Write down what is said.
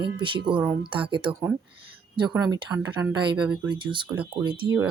বেশি গরম থাকে তখন, যখন আমি ঠান্ডা ঠান্ডা এইভাবে করে জুসগুলো করে দিই, ওরা।